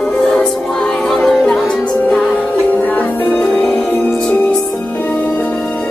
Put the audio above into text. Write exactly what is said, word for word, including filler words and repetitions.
It's white on the mountain tonight, not a footprint to be seen.